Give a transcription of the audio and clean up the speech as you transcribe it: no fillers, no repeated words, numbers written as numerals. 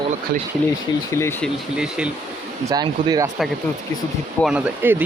খালি শিলে শিল শিলে শিল শিলে শিল। যাইম খুদি রাস্তা কিন্তু কিছু ঠিক পাওয়া না যায়। এই।